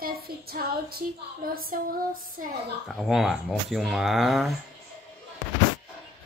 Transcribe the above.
Tá, vamos lá, vamos filmar.